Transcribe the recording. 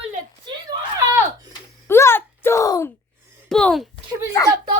원래 진화! 으아, 똥! 뽕! 케빈이 답답.